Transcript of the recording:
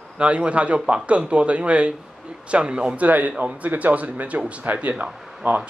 那因为他就把更多的，因为像你们我们这个教室里面就50台电脑啊。